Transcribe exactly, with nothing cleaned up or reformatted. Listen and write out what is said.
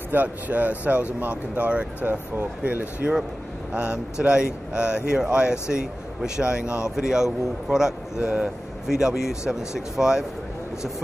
Dutch uh, Sales and Marketing Director for Peerless Europe. Um, today, uh, here at I S E, we're showing our video wall product, the V W seven six five. It's a